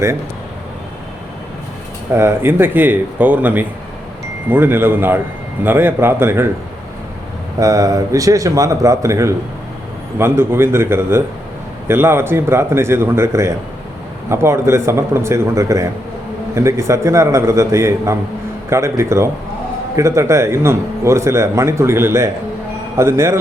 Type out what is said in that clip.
இன்றைக்கு பௌர்ணமி, முழு நிலவு நாள். நிறைய பிரார்த்தனைகள், விசேஷமான பிரார்த்தனைகள் வந்து குவிந்திருக்கிறது. எல்லாவற்றையும் பிரார்த்தனை செய்து கொண்டிருக்கிறேன். அப்பாவிடத்தில் சமர்ப்பணம் செய்து கொண்டிருக்கிறேன். இன்றைக்கு சத்யநாராயண விரதத்தையே நாம் கடைபிடிக்கிறோம். கிட்டத்தட்ட இன்னும் ஒரு சில மணித்துளிகளிலே அது நேர.